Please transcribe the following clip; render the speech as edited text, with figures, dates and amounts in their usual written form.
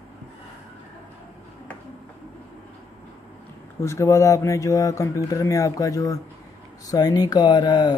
उसके बाद आपने जो है कंप्यूटर में आपका जो है साइनिक आ रहा है।